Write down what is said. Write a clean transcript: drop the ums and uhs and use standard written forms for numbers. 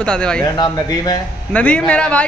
बता दे भाई। मेरा नाम नदीम है। नदीम मेरा भाई।